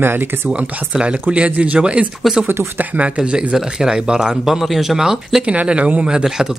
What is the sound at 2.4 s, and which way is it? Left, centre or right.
Speech, right.